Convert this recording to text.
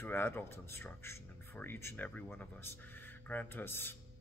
To adult instruction, and for each and every one of us, grant us